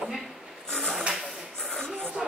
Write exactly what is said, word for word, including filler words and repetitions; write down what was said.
ね。